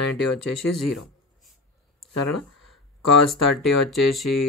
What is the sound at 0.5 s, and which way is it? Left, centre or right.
Speech, left.